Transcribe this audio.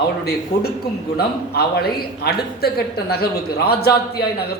அவளுடைய கொடுக்கும் குணம் அவளை அடுத்த கட்ட நகர்வுக்கு ராஜாத்தியாய் நகர்.